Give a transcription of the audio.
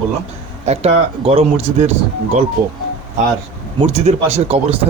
বললাম একটা গরম মসজিদের গল্প আর মসজিদের পাশের কবরস্থান।